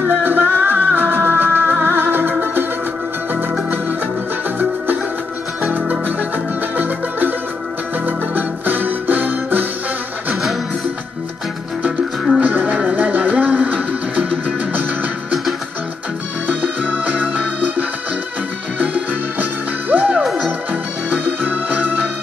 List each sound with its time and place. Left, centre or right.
0.1 s music: right
5.7 s music: right
12.4 s music: right
16.4 s organ: right
19.9 s music: right